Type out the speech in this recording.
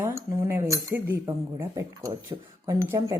నూనె వేసి దీపం కూడా పెట్టుకోవచ్చు. కొంచెం.